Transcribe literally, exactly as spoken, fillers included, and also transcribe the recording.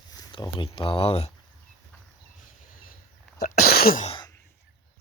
તો કંઈક ભાવ આવે.